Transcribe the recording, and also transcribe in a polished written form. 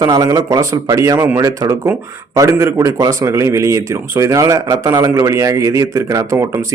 நாளங்களை cholesterol படியாமல் முன்னாடியே தடுக்கும், படிந்திருக்கக்கூடிய கொலஸ்ட்ரால்களையும் வெளியேற்றிடும். So இதனால் ரத்த நாளங்கள் வழியாக இதயத்திற்கு ரத்த ஓட்டம்.